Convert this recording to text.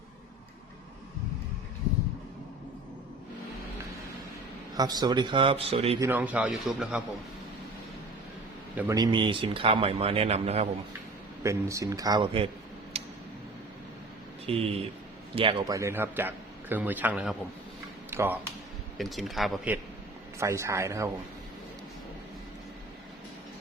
ครับสวัสดีครับ สวัสดีพี่น้องชาว YouTube นะครับผม เดี๋ยววันนี้มีสินค้าใหม่มาแนะนำนะครับผม เป็นสินค้าประเภท ที่แยกออกไปเลยนะครับ จากเครื่องมือช่างนะครับผม ก็เป็นสินค้าประเภทไฟฉายนะครับผม